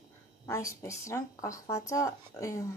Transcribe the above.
Այսպես սրանք կախված է։